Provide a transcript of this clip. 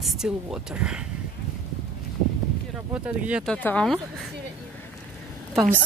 Stillwater. И работает где-то там. Там.